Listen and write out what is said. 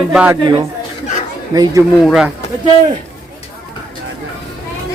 Baguio, medyo mura.